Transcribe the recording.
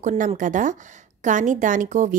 అనుకున్నాం కదా, కానీ దానికో.